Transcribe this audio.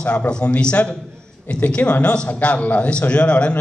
A profundizar este esquema, no sacarla. Eso yo la verdad no.